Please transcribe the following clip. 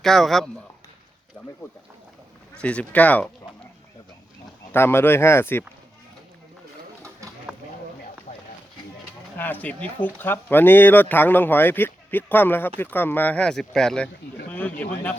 9ครับ 49 ตามมาด้วย 50 50นี่ฟุกครับ วันนี้รถถังน้องหอยพลิกคว่ำแล้วครับพลิกคว่ำมา 58 เลย อย่าเพิ่งนับ